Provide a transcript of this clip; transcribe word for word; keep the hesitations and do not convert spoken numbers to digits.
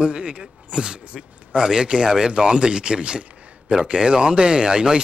A ver, ¿qué? A ver, ¿dónde? ¿Y qué? ¿Pero qué? ¿Dónde? Ahí no hay.